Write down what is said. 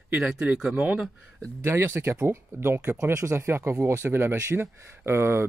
Et la télécommande derrière ce capot. Donc première chose à faire quand vous recevez la machine,